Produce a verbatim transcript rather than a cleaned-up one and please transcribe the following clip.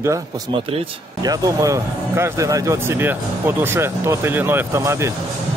Посмотреть. Я думаю, каждый найдет себе по душе тот или иной автомобиль.